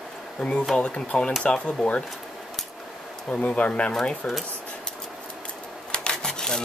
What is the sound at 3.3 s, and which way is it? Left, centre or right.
Speech, left.